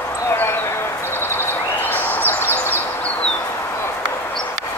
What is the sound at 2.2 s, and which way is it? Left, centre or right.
Bird, right.